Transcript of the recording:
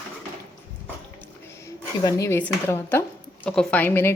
ఇవన్నీ వేసిన తర్వాత ఒక 5 మినిట్స్.